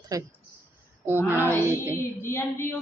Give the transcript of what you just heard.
થઈ ઓહણ આવી હતી.